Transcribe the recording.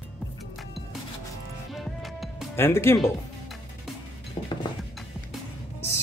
And the gimbal.